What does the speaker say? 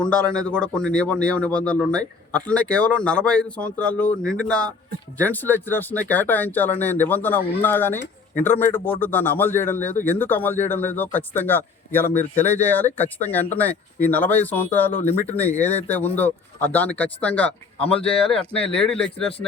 ఉండాలనేది కూడా కొన్ని నియమ నిబంధనలు ఉన్నాయి. అట్లనే కేవలం 45 సంవత్సరాలు నిండిన జెంట్స్ లెక్చరర్స్ని కేటాయించాలనే నిబంధన ఉన్నా కానీ ఇంటర్మీడియట్ బోర్డు దాన్ని అమలు చేయడం లేదు. ఎందుకు అమలు చేయడం లేదో ఖచ్చితంగా ఇలా మీరు తెలియజేయాలి. ఖచ్చితంగా వెంటనే ఈ 40 సంవత్సరాలు లిమిట్ని ఏదైతే ఉందో దాన్ని ఖచ్చితంగా అమలు చేయాలి. అట్లనే లేడీ లెక్చరర్స్ని.